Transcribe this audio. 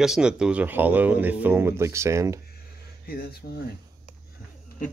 Guessing that those are hollow and they fill them with like sand. Hey, that's mine.